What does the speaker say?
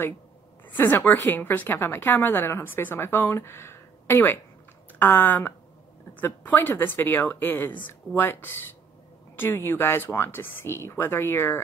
Like, this isn't working. First, I can't find my camera, then I don't have space on my phone. Anyway, the point of this video is, what do you guys want to see? Whether you're